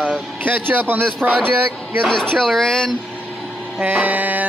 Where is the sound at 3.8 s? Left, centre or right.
Right.